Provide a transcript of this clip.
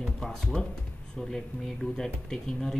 New password. So let me do that, taking a